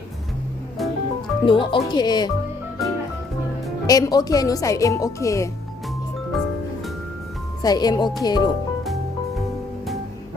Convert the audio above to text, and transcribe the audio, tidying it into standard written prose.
หนูโอเค M โอเค หนูใส่ M โอเค ใส่ M โอเคลูก